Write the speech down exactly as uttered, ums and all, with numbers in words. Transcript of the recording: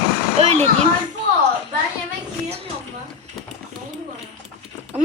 Öyle diyeyim. Alpo, ben yemek yiyemiyorum lan. Ne oldu bana?